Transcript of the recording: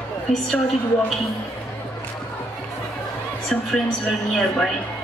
I started walking. Some friends were nearby.